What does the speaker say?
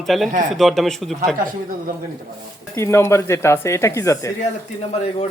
চাইলেন কিছু দরদামের সুযোগ থাকবে। হালকা সীমিত দামকে নিতে পারবে। 3 নম্বর যেটা আছে এটা কি জাতের? সিরিয়ালের 3 নম্বর এই।